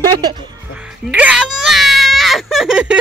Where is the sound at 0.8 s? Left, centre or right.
Centre.